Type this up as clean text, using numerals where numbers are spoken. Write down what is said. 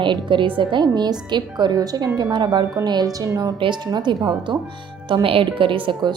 Add કરી શકાય. મેં સ્કીપ કર્યો છે, કેમ કે મારા બાળકોને એલચીનો ટેસ્ટ નથી ભાવતો. તમે એડ કરી શકો.